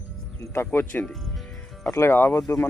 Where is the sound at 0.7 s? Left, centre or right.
Left.